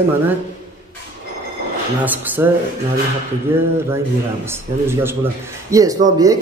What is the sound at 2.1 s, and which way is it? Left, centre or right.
Speech, centre.